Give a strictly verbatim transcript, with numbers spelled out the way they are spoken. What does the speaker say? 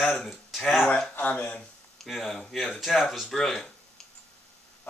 That and the tap. You went, I'm in. You know, yeah, the tap was brilliant.